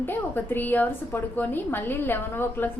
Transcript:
అంటే ఒక 3 అవర్స్ పడుకొని మళ్ళీ 11 o'clock.